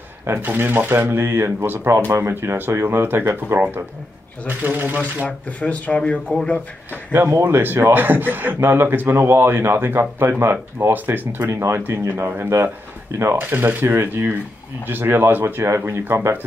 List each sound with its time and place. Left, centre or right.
0.3 s speech: right
5.2 s speech: centre
7.1 s speech: right
11.7 s speech: right